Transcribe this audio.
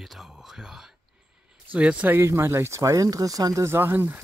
Meter hoch, ja. So, jetzt zeige ich mal gleich zwei interessante Sachen.